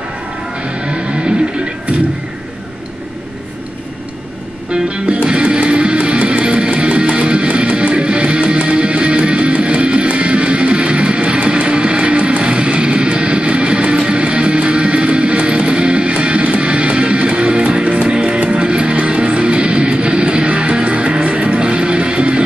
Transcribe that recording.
(no speech)